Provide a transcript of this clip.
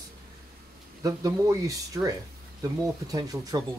The more you strip, the more potential trouble